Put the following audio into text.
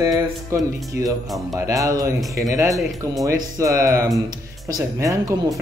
Con líquido ambarado. En general es como esa, no sé, me dan como